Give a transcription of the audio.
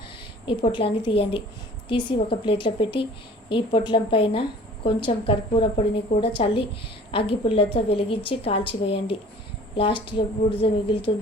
ఈ పొట్లాన్ని తీయండి. తీసి ఒక ప్లేట్లో పెట్టి ఈ పొట్లం పైన కొంచెం కర్పూర పొడిని కూడా చల్లి అగ్గిపుల్లతో వెలిగించి కాల్చివేయండి. లాస్ట్లో బూడిద మిగులుతుంది.